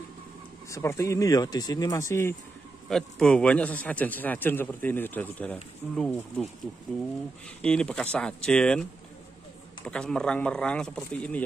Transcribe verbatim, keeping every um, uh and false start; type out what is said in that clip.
Seperti ini ya, di sini masih eh, banyak sesajen-sesajen seperti ini, saudara-saudara. Luh, luh, luh, luh. Ini bekas sajen, bekas merang-merang seperti ini ya.